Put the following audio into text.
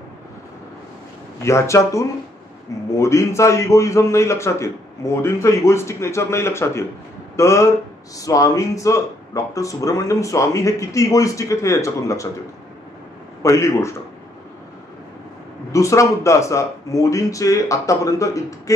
ह्याच्यातून मोदींचा इगोइझम नाही लक्षात येत, मोदींचं इगोइस्टिक नेचर नाही लक्षात येत, तर स्वामींचं, डॉक्टर सुब्रमण्यम स्वामी हे किती इगोइस्टिक आहेत हे याच्यातून लक्षात येतं. पहिली गोष्ट. दुसरा मुद्दा असा, मोदींचे आतापर्यंत इतके